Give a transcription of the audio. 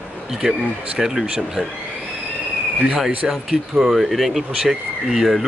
Igennem skattely simpelthen. Vi har især haft kig på et enkelt projekt i.